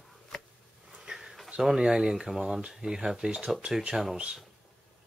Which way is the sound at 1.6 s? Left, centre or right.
Centre.